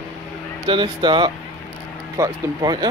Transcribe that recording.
Dennis Start, Claxton Pointer.